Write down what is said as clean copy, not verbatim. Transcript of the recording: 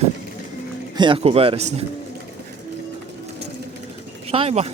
Як у вересні. Шайба.